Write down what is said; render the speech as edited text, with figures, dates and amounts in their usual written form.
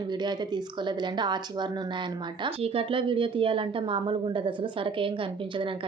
Video అయితే తీసుకోలేదు లేండి, ఆ చివరన ఉన్నాయన్నమాట. చీకట్లో వీడియో తీయాలంటే మామూలుగా ఉండదు అసలు, సరుకు ఏం కనిపించదు. నాకు.